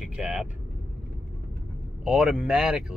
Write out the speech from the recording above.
Cap automatically.